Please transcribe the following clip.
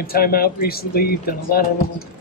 Time out recently. You've done a lot of little